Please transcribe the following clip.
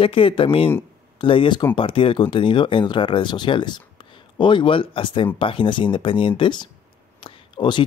Ya que también la idea es compartir el contenido en otras redes sociales o igual hasta en páginas independientes o sitios.